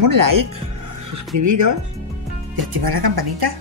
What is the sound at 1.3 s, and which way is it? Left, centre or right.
Speech, right.